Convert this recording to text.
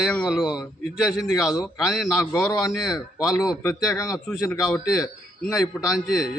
ఏం వాళ్ళు ఇది చేసింది కాదు, కానీ నా గౌరవాన్ని వాళ్ళు ప్రత్యేకంగా చూసింది కాబట్టి ఇంకా ఇప్పుడు నుంచి.